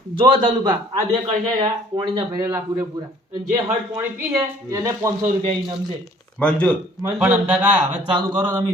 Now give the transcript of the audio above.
જો જલુભા, આ બે કળશા રહ્યા પોણીના ભરેલા પૂરેપૂરા, અને જે હટ પોણી પી છે એને 500 રૂપિયા ઇનામ છે. મંજૂર. પણ અમદા કાકા, હવે ચાલુ કરો તમે.